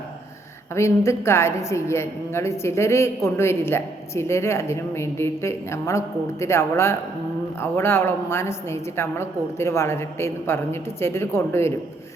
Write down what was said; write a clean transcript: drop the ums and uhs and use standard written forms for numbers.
അപ്പോൾ എന്ത് കാര്യം ചെയ്യാൻ നിങ്ങൾ ചിലർ കൊണ്ടുവരില്ല, ചിലർ അതിനും വേണ്ടിയിട്ട് നമ്മളെ കൂടുതൽ അവളെ ഉമ്മാനെ സ്നേഹിച്ചിട്ട് നമ്മളെ കൂടുതൽ വളരട്ടെ എന്ന് പറഞ്ഞിട്ട് ചിലർ കൊണ്ടുവരും.